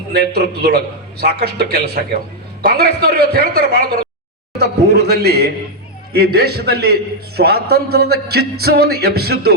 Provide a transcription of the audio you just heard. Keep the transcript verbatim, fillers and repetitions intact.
ನೇತೃತ್ವದೊಳಗೆ ಸಾಕಷ್ಟು ಕೆಲಸ ಆಗ್ಯಾವ. ಕಾಂಗ್ರೆಸ್ನವ್ರು ಇವತ್ತು ಹೇಳ್ತಾರೆ ಬಹಳ ದೊಡ್ಡ ಪೂರ್ವದಲ್ಲಿ ಈ ದೇಶದಲ್ಲಿ ಸ್ವಾತಂತ್ರ್ಯದ ಕಿಚ್ಚವನ್ನು ಎಬ್ಬಿಸಿದ್ದು.